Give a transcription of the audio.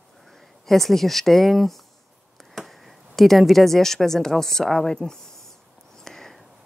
hässliche Stellen, die dann wieder sehr schwer sind rauszuarbeiten.